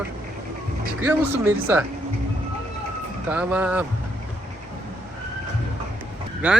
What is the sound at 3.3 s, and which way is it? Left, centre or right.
Speech, centre.